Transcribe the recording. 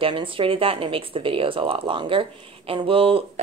Demonstrated that, and it makes the videos a lot longer. And we'll